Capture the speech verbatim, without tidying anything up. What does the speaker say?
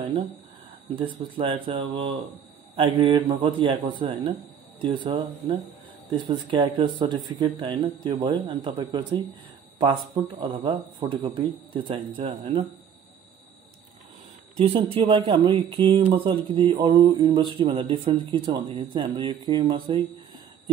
होइन। त्यसपछि लगाएर चाहिँ अब एग्रिगेटमा कति आएको छ होइन, त्यो छ होइन। त्यसपछि क्यारेक्टर सर्टिफिकेट होइन, त्यो भयो। अनि तपाईँको चाहिँ पासपोर्ट अथवा फोटोकपी त्यो चाहिन्छ होइन। त्यो चाहिँ त्यो बाहेक हाम्रो यो केयुमा चाहिँ अलिकति अरू युनिभर्सिटीभन्दा डिफ्रेन्ट के छ भन्दाखेरि चाहिँ हाम्रो यो केयुमा चाहिँ।